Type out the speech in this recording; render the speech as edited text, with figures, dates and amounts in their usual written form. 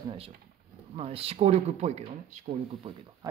ないでしょ。まあ、思考力っぽいけどね。思考力っぽいけど。はい。